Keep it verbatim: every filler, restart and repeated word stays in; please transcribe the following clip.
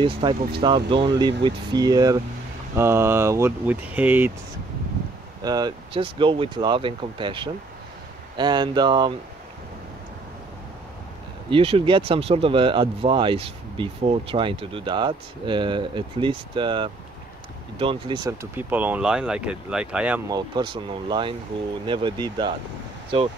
This type of stuff. Don't live with fear, uh, with, with hate. Uh, just go with love and compassion. And um, you should get some sort of uh, advice before trying to do that. Uh, at least uh, don't listen to people online like, like I am a person online who never did that. So.